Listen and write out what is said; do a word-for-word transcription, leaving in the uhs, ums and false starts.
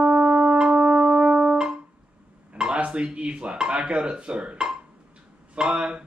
And lastly, E flat, back out at third. Five,